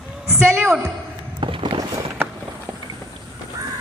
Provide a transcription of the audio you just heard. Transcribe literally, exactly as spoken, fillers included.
Salute.